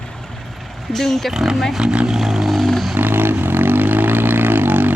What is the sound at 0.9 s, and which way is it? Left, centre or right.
Speech, centre.